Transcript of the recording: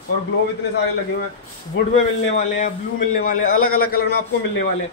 और ग्लोब इतने सारे लगे हुए हैं, वुड में मिलने वाले हैं, ब्लू मिलने वाले हैं, अलग अलग कलर में आपको मिलने वाले हैं।